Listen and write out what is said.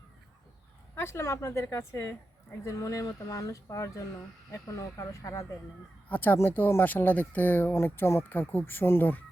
আসলাম আপনাদের কাছে একজন মনের মতো মানুষ পাওয়ার জন্য, এখনো কারো সাড়া দেয় নাই। আচ্ছা, আপনি তো মাশাআল্লাহ দেখতে অনেক চমৎকার, খুব সুন্দর।